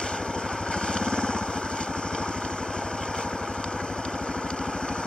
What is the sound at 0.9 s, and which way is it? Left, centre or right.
Vehicle, left.